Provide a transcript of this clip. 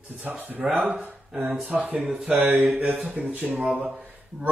to touch the ground, and then tuck in the toe, tuck in the chin rather,